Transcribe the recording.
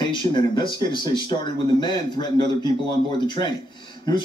That investigators say started when the men threatened other people on board the train. News.